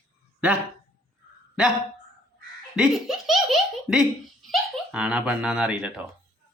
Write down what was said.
ഡാ ഡാ D D, ആണാ പെണ്ണാന്ന് അറിയില്ല കേട്ടോ.